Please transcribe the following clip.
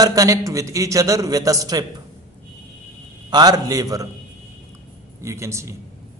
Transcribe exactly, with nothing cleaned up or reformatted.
Are connected with each other with a strip or lever. You can see.